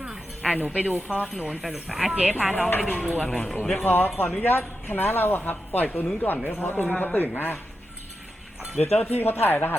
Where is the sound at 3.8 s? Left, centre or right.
Left.